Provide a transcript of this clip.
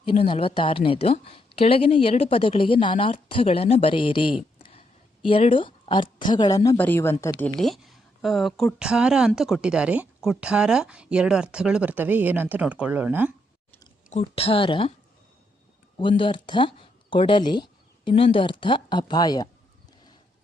ಇನ್ನು 46ನೇದು, ಕೆಳಗಿನ ಎರಡು ಪದಗಳಿಗೆ ನಾನಾರ್ಥಗಳನ್ನು ಬರೆಯಿರಿ. ಎರಡು ಅರ್ಥಗಳನ್ನು ಬರೆಯುವಂಥದ್ದಿಲ್ಲಿ. ಕುಠಾರ ಅಂತ ಕೊಟ್ಟಿದ್ದಾರೆ. ಕುಠಾರ ಎರಡು ಅರ್ಥಗಳು ಬರ್ತವೆ, ಏನು ಅಂತ ನೋಡ್ಕೊಳ್ಳೋಣ. ಕುಠಾರ ಒಂದು ಅರ್ಥ ಕೊಡಲಿ, ಇನ್ನೊಂದು ಅರ್ಥ ಅಪಾಯ.